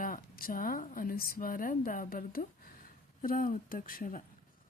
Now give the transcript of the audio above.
ಚ ಅನುಸ್ವಾರ ದ ಬರೆದು ರ ಒತ್ತಕ್ಷರ.